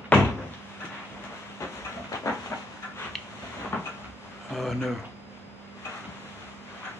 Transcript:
Oh no.